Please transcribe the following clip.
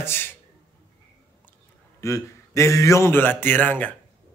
Des Lions de la Teranga.